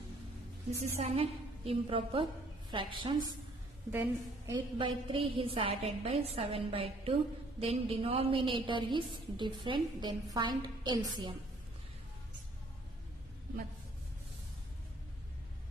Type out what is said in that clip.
This is an improper fractions. Then 8 by 3 is added by 7 by 2. Then denominator is different. Then find LCM.